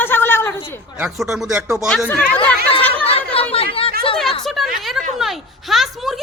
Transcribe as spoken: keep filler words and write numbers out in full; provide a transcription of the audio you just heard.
ছাগল এগুলো উঠেছে। একশোটার মধ্যে একটাও পাওয়া যায়নি। একশোটার মধ্যে একটা ছাগল আমাদেরকে দেয়নি। শুধু একশোটা এরকম নয়, হাঁস মুরগি।